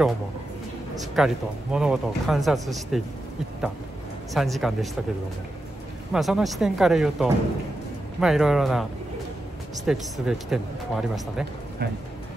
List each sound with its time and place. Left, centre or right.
1.1 s speech: centre
4.3 s speech: centre
6.1 s speech: centre
9.8 s speech: centre
11.8 s speech: right